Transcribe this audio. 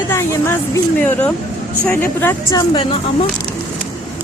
Neden yemez bilmiyorum. Şöyle bırakacağım ben ama.